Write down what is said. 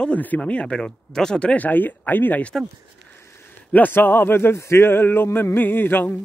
Todo encima mía, pero dos o tres, ahí, ahí mira, ahí están. Las aves del cielo me miran.